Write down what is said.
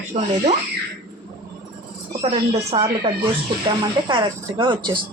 అవసరం లేదు. ఒక 2 సార్లు కట్ చేసి కుట్టామంటే కరెక్ట్గా వచ్చేస్తుంది.